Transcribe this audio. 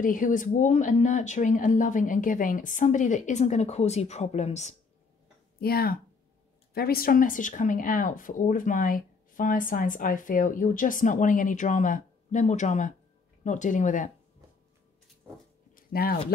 Who is warm and nurturing and loving and giving. Somebody that isn't going to cause you problems. Yeah. Very strong message coming out for all of my fire signs, I feel. You're just not wanting any drama. No more drama. Not dealing with it. Now,